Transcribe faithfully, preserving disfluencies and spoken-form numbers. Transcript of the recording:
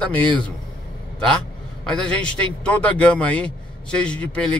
mesmo, tá? Mas a gente tem toda a gama aí, seja de película.